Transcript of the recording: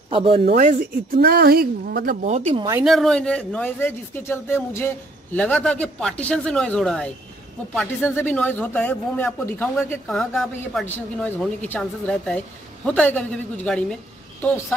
अब नॉइज़ इतना ही मतलब बहुत ही माइनर नॉइज़ है, जिसके चलते मुझे लगा था कि पार्टीशन से नॉइज़ हो रहा है। वो पार्टीशन से भी नॉइज़ होता है, वो मैं आपको दिखाऊंगा कि कहाँ कहाँ पे ये पार्टीशन की नॉइज़ होने की चांसेस रहता है, होता है कभी कभी कुछ गाड़ी में। तो।